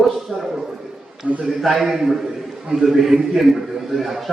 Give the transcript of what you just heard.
ಥರ ಕೊಟ್ಬಿಡ್ತೀವಿ. ಒಂದ್ಸತಿ ತಾಯಿ ಅಂದ್ಬಿಡ್ತೀವಿ, ಒಂದ್ಸತಿ ಹೆಂಡತಿ ಅಂದ್ಬಿಡ್ತೀವಿ, ಒಂದ್ಸತಿ ಅಕ್ಕ.